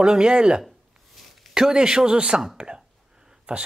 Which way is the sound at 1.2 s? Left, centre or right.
Centre.